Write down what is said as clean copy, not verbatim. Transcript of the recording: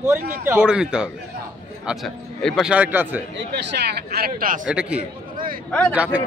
করে নিতে হবে। আচ্ছা, এই পাশে আরেকটা আছে। এই পাশে আরেকটা আছে। এটা কি যাতে?